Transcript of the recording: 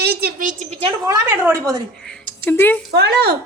കോളാമേട്ട് റോഡിൽ പോകുന്നു. എന്തി? കോളു.